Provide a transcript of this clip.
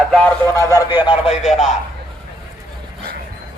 1000 2000 देणार बाई देणार.